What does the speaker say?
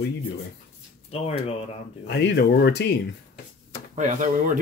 What are you doing? Don't worry about what I'm doing. I need to know we're a team. Wait, I thought we weren't.